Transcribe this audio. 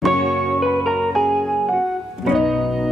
(no speech)